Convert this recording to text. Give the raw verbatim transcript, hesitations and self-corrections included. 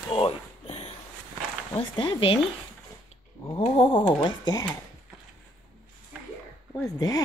Oh, what's that, Vinny? Oh, what's that? What's that?